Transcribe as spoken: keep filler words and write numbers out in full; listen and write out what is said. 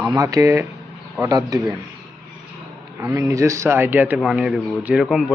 আমাকে অর্ডার দিবেন, আমি নিজস্ব আইডিয়াতে বানিয়ে দেবো যেরকম।